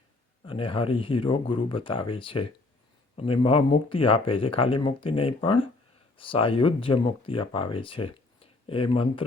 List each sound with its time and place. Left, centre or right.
0.4 s speech: centre